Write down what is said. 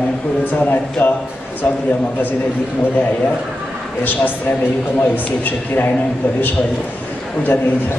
Kuruc Anetta az Anglia magazin egyik modellje, és azt reméljük a mai szépségkirálynőnktől is, hogy ugyanígy.